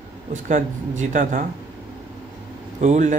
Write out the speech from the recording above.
उसका जीता था। रूल्ड।